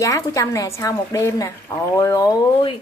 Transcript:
Giá của Trâm nè, sau một đêm nè. Ôi ôi.